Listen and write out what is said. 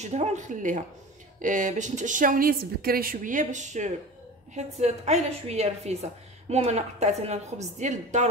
نوجدها ونخليها باش نتعشاو نيت بكري شوية، باش حيت طايله شوية رفيسه. المهم أنا قطعت أنا الخبز ديال الدار.